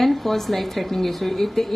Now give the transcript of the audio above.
Can cause life-threatening issue.